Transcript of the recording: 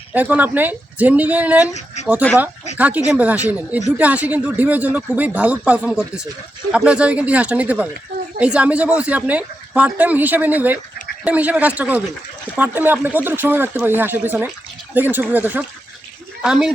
এখন আপনি জেন্ডিকে নেন অথবা খাকি ক্যাম্পের হাসি নেন, এই দুটো হাসি কিন্তু ডিমের জন্য খুবই ভালো পারফর্ম করতেছে। আপনারা চাইলে কিন্তু এই হাঁসটা নিতে পারবেন। এই যে আমি যে বলছি আপনি পার্ট টাইম হিসেবে নেবে, টাইম হিসেবে কাজটা করবেন, পার্ট টাইমে আপনি কতটুকু সময় রাখতে পারেন এই হাঁসের পিছনে? দেখেন সুপ্রিয় দর্শক, আমি।